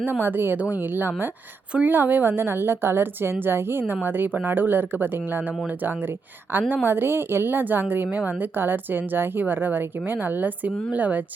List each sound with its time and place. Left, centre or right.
0.0 s a woman's voice: right